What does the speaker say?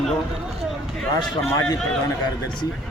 రాష్ట్ర మాజీ ప్రధాన కార్యదర్శి.